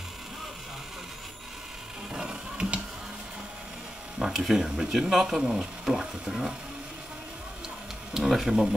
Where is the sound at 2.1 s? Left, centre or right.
Centre.